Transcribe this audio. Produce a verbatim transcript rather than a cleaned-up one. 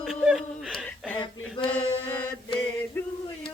Happy birthday to you.